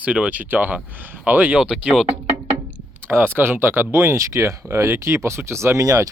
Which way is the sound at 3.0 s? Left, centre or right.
Right.